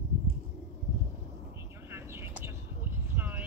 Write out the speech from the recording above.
In your hamstring, just quarter slide.